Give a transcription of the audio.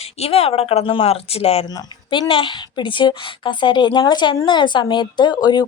ഇവ അവിടെ കിടന്ന് മറിച്ചിലായിരുന്നു. പിന്നെ പിടിച്ച് കസേര, ഞങ്ങൾ ചെന്ന സമയത്ത് ഒരു.